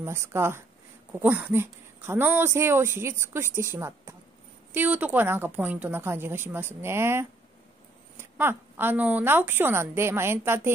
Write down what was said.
ますか、ここのね、可能性を知り尽くしてしまったっていうところはなんかポイントな感じがしますね。まあ、直木賞なんで、まあ、エンターテイ